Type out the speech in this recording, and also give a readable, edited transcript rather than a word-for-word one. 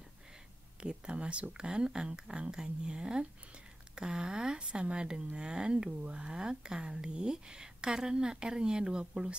Kita masukkan angka-angkanya. K sama dengan 2 kali, karena R-nya 21,